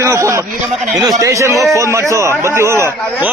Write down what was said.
ಇನ್ನು ಸ್ಟೇಷನ್ ಹೋಗಿ ಫೋನ್ ಮಾಡ್ಸು, ಬರ್ತೀವಿ ಹೋಗು.